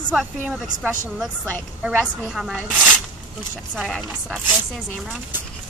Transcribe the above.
Is what freedom of expression looks like. Arrest me, Hamad. Oh shit, sorry, I messed it up. Did I say his name wrong?